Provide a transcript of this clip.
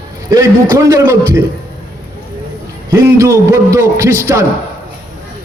এই ভূখণ্ডের মধ্যে হিন্দু, বৌদ্ধ, খ্রিস্টান।